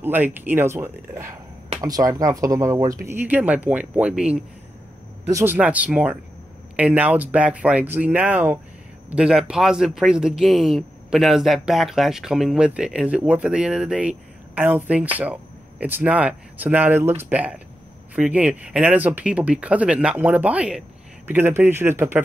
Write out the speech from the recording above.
Like, you know, I'm sorry, I'm kind of flubbing my words, but you get my point. Point being, this was not smart. And now it's backfiring. See, now there's that positive praise of the game, but now there's that backlash coming with it. And is it worth it at the end of the day? I don't think so. It's not. So now it looks bad for your game. And that is some people, because of it, not want to buy it. Because I'm pretty sure there's